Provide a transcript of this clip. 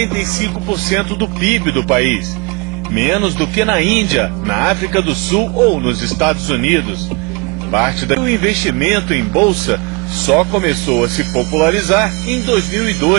45% do PIB do país, menos do que na Índia, na África do Sul ou nos Estados Unidos. Parte do investimento em bolsa só começou a se popularizar em 2002.